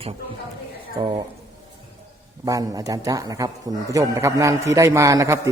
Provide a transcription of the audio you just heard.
ครับ ก็ บ้านอาจารย์จ๊ะนะครับ คุณผู้ชมนะครับนานที่ได้มานะครับ